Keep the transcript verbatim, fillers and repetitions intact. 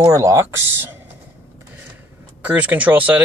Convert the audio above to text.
Door locks, cruise control settings.